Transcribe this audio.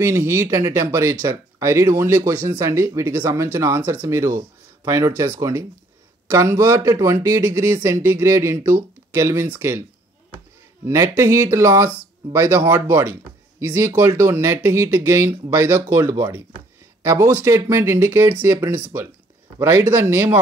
In heat and temperature. I read only questions అండి, వీటికి సంబంధించిన answers మీరు find out చేసుకోండి. Convert 20 degree centigrade into Kelvin scale. Net heat loss by the hot body is equal to net heat gain by the cold body. Above statement indicates a principle. Write the name.